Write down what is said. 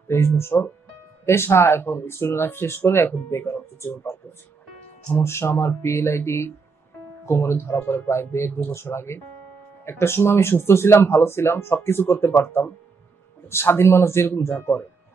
23 বছর। পেশা এখন স্টুডেন্ট লাইফ শেষ করে এখন বেকারত্ব জীবন পার করছি। সমস্যা আমার পিএলআইডি কোমরে ধরা পড়ে প্রায় 1.5-2 বছর আগে। একটা সময় আমি সুস্থ ছিলাম, ভালো ছিলাম, সবকিছু করতে পারতাম, স্বাধীন মানুষ যেরকম যা করে।